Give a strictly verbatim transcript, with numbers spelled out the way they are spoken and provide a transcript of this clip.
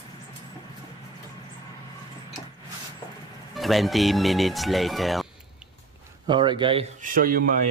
Twenty minutes later. Alright guys, show you my.